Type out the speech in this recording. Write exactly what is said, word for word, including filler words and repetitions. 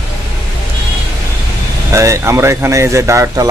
আমরা এখানে এই যে ডায়োডটা।